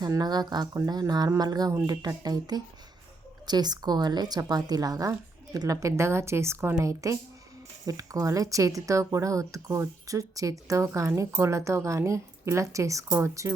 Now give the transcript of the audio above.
సన్నగా కాకుండా నార్మల్గా ఉండేటట్టు అయితే చేసుకోవాలి. చపాతీలాగా ఇట్లా పెద్దగా చేసుకొని అయితే పెట్టుకోవాలి. చేతితో కూడా ఒత్తుకోవచ్చు, చేతితో కానీ కోళ్ళతో కానీ ఇలా చేసుకోవచ్చు.